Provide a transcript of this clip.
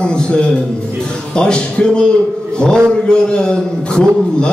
Aşkımı hor gören kullar.